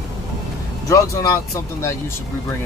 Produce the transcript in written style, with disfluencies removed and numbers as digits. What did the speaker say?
Drugs are not something that you should be bringing.